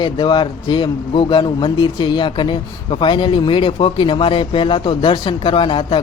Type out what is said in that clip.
દ્વાર જે ગોગાનું મંદિર છે અહીંયા કને. તો ફાઇનલી મેળે પોકીને અમારે પહેલાં તો દર્શન કરવાના હતા.